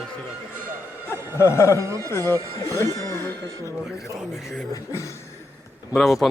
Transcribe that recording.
No ty no, leci muzyka, kurwa. Nagrywamy hymn. Brawo pan.